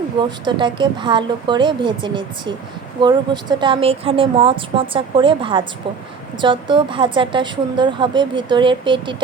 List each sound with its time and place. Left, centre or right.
0.2 s speech: centre